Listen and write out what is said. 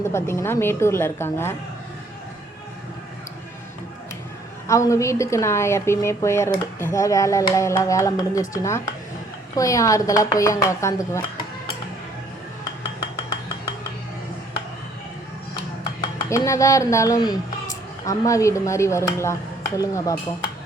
வந்து பார்த்திங்கன்னா மேட்டூரில் இருக்காங்க. அவங்க வீட்டுக்கு நான் எப்பயுமே போயிடுறது. ஏதாவது வேலை இல்லை, எல்லாம் வேலை முடிஞ்சிருச்சுன்னா போய் ஆறுதலாக போய் அங்கே உக்காந்துக்குவேன். என்னதான் இருந்தாலும் அம்மா வீடு மாதிரி வருங்களா சொல்லுங்கள் பார்ப்போம்.